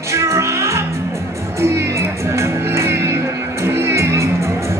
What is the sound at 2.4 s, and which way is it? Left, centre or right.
Music, right.